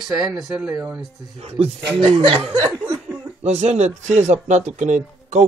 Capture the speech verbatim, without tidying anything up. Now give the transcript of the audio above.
Sa enne selle joonistasid ja siis selle. No see on, et see saab natuke neid.